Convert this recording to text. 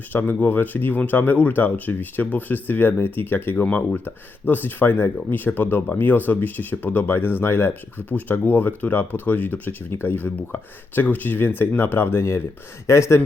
Puszczamy głowę, czyli włączamy ulta oczywiście, bo wszyscy wiemy Tick, jakiego ma ulta. Dosyć fajnego, mi się podoba, mi osobiście się podoba, jeden z najlepszych. Wypuszcza głowę, która podchodzi do przeciwnika i wybucha. Czego chcieć więcej, naprawdę nie wiem. Ja jestem